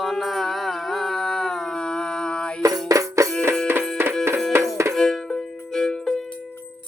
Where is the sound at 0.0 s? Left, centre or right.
Centre.